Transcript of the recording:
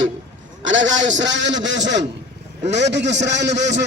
అనగా ఇశ్రాయేలు దేశం. నేటికి ఇశ్రాయేలు దేశం.